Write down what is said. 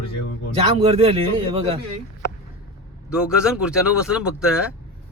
जाम गर्दी आली. हे बघा, दोघ जण खुर्च्यांवर बसलं फक्त.